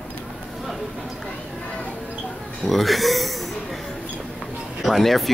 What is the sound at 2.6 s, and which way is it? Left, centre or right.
Speech, centre.